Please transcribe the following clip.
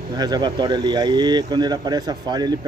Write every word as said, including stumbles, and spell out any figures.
No reservatório ali. Aí quando ele aparece a falha, ele